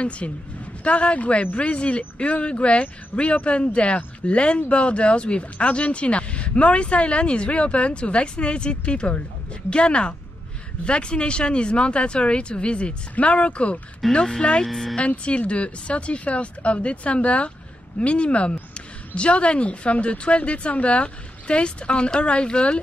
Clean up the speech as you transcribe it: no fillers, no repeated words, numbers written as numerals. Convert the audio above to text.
Paraguay, Brazil, Uruguay reopened their land borders with Argentina. Maurice Island is reopened to vaccinated people. Ghana, vaccination is mandatory to visit. Morocco, no flights until the 31st of December minimum. Jordanie, from the 12th December, test on arrival.